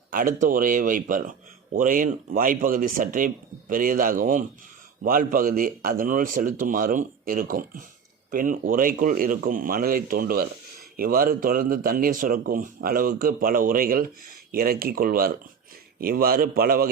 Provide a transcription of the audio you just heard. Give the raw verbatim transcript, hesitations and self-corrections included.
அடுத்த உறையை வைப்பர். உறையின் வாய்ப்பகுதி சற்றே பெரியதாகவும் வால் பகுதி அதனுள் செலுத்துமாறும் இருக்கும். பின் உறைக்குள் இருக்கும் மணலை தோண்டுவர். இவ்வாறு தொடர்ந்து தண்ணீர் சுரக்கும் அளவுக்கு பல உறைகள் இறக்கிக் கொள்வார். இவ்வாறு பல வகை.